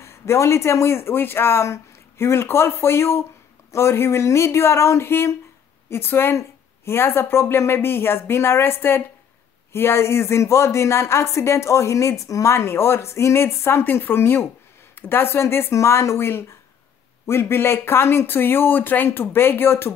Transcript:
The only time which he will call for you or he will need you around him, it's when he has a problem. Maybe he has been arrested, he is involved in an accident, or he needs money, or he needs something from you. That's when this man will be like coming to you, trying to beg you to.